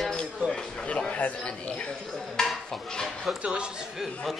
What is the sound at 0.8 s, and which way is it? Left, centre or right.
Speech, left.